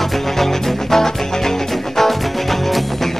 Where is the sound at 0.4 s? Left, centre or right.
Centre.